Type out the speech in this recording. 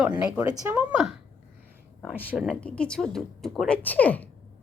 অন্যায় করেছে মাম্মা? আমার সোনাকে কিছু দুট্টু করেছে?